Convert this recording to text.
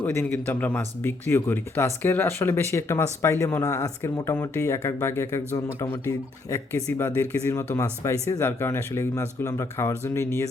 ওই দিন কিন্তু আমরা মাছ বিক্রিও করি। তো আজকের আসলে বেশি একটা মাছ পাইলে মনে, আজকের মোটামুটি এক এক ভাগে এক একজন মোটামুটি 1 কেজি বা 1.5 কেজির মতো মাছ পাইছে, যার কারণে আসলে এই মাছগুলো আমরা খাওয়ার জন্যই নিয়ে।